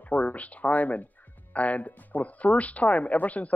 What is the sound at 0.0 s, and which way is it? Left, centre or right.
Speech, left.